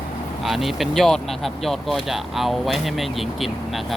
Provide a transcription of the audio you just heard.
อันนี้เป็นยอดนะครับ ยอดก็จะเอาไว้ให้แม่หญิงกินนะครับ